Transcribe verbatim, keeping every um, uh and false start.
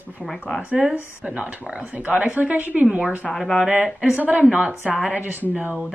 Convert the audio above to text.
Before my classes, but not tomorrow, thank God. I feel like I should be more sad about it. And it's not that I'm not sad, I just know